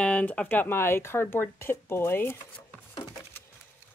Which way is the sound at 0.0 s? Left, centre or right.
Centre.